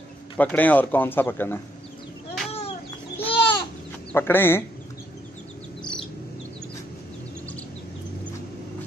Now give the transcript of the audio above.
पकड़ें, और कौन सा पकड़ना है? पकड़ें।